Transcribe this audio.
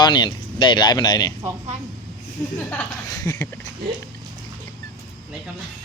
นี่ได้หลายปานใดนี่ 2,000 ในกำไร